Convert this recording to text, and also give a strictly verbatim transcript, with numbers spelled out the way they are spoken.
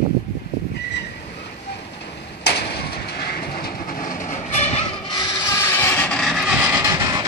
(no speech)